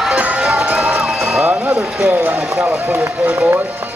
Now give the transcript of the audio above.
Another K on the Kalapuya K board.